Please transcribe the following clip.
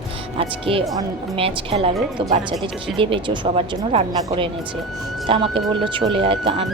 আজকে ম্যাচ খেলাবে, তো বাচ্চাদের খিদে পেয়েছে, সবার জন্য রান্না করে এনেছে। তা আমাকে বললো চলে আয়। তো আমি